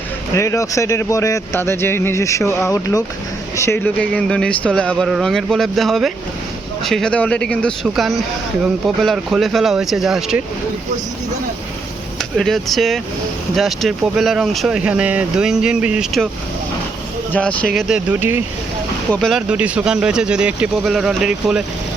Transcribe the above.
Red অক্সাইডের পরে তাদের যে নিজস্ব আউটলুক, সেই লুকে কিন্তু নিচতলায় আবারও রঙের প্রলেপ দেওয়া হবে। সেই সাথে অলরেডি কিন্তু সুকান এবং প্রপেলার খুলে ফেলা হয়েছে জাহাজটির। এটি হচ্ছে জাহাজটির প্রপেলার অংশ। এখানে দুই ইঞ্জিন বিশিষ্ট জাহাজ, সেক্ষেত্রে দুটি প্রপেলার দুটি সুকান রয়েছে। যদি একটি প্রপেলার অলরেডি খুলে